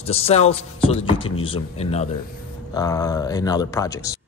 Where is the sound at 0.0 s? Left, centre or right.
Centre.